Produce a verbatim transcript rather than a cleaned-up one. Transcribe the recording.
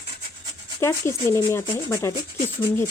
त्याच किसणीने मी आता हे बटाटे किसून घेते.